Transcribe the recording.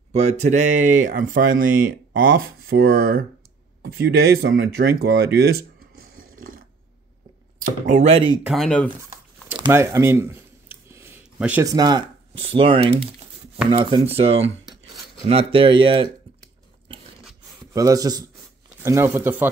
But today I'm finally off for a few days, so I'm gonna drink while I do this. Already kind of, my shit's not slurring or nothing, so I'm not there yet. But let's just, enough with the fucking.